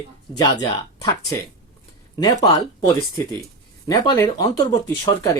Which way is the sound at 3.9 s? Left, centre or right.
Centre.